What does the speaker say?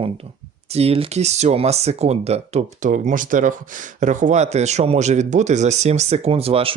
Тільки сьома секунда. Тобто можете рахувати, що може відбути за 7 секунд з вашої.